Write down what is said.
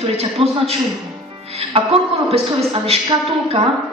Ktoré ťa poznačujú. A korkoro pes thoves andre škatulka,